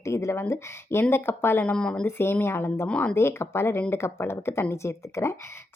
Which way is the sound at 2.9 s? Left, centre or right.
Centre.